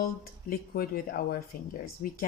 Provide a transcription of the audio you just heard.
Liquid with our fingers. We can.